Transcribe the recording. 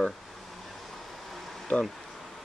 Done.